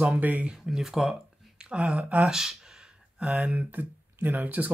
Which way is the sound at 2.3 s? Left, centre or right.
Centre.